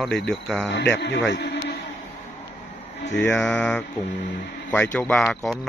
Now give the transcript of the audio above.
Để được đẹp như vậy. Thì cũng quay cho bà con.